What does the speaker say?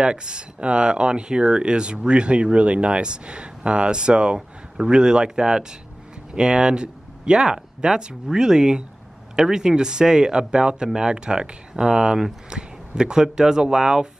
X on here is really, really nice. So I really like that. And yeah, that's really everything to say about the MagTuck. The clip does allow